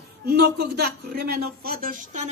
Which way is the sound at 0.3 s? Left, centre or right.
Right.